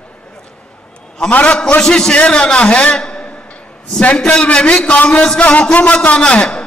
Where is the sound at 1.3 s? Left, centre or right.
Left.